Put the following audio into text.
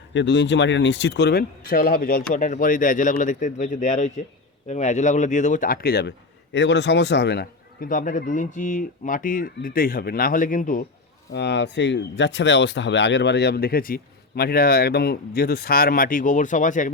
যে 2 ইঞ্চি মাটিটা নিশ্চিত করবেন, সেগুলো হবে। জল ছোটার পরে এই অ্যাজোলাগুলো দেখতে পাচ্ছি দেওয়া রয়েছে, এরকম অ্যাজোলাগুলো দিয়ে দেবো, আটকে যাবে, এতে কোনো সমস্যা হবে না। কিন্তু আপনাকে 2 ইঞ্চি মাটি দিতেই হবে, না হলে কিন্তু সেই যাচ্ছাতাই অবস্থা হবে। আগের বারে যা দেখেছি মাটিটা একদম, যেহেতু সার মাটি গোবর সব আছে, একদম।